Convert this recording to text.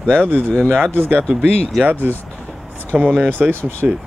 That is, and I just got the beat. You all just come on there and say some shit.